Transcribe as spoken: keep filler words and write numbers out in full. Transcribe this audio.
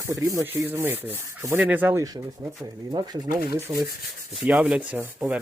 Потрібно ще й змити, щоб вони не залишились на цеглі. Інакше знову висоли з'являться поверхні.